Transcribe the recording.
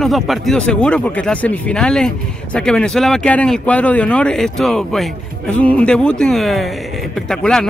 Dos partidos seguros porque está semifinales, o sea que Venezuela va a quedar en el cuadro de honor. Esto pues es un debut espectacular, ¿no?